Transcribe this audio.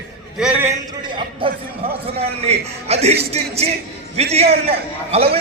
దేవేంద్రుడి అర్ధ సింహాసనాన్ని అధిష్ఠించి విజయాన్ని.